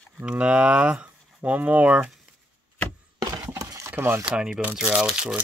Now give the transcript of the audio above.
Nah, one more. Come on, Tinybones or Allosaurus.